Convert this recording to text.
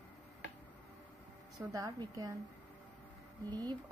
so that we can leave